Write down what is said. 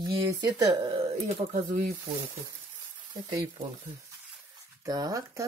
Есть. Это я показываю японку. Это японка. Так.